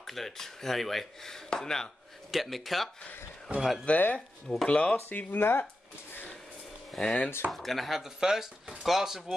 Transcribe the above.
Chocolate. Anyway, so now get my cup right there, or glass even that. And gonna have the first glass of water.